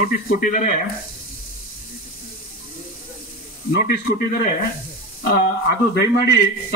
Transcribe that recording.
Notice ಕೊಟ್ಟಿದ್ದಾರೆ. ಅದು ದಯಮಾಡಿ.